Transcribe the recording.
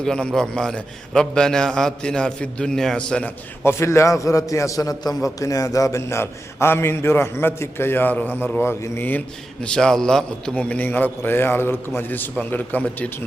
നൽകണം റഹ്മാനെ. റബ്ബന ആതിന ഫിദ്ദുന്യ ഹസന വഫിൽ ആഖിറതി ഹസനതൻ വഖിന അദാബന്നാർ. ആമീൻ ബിറഹ്മതിക യാ അർഹമർ റഹീമീൻ. ഇൻഷാ അല്ലാഹ് മുത്തുമുഅ്മിനീങ്ങളെ കുറേ ആളുകൾക്ക് മജ്ലിസ് പങ്കെടുക്കാൻ പറ്റിയിട്ടുണ്ട്.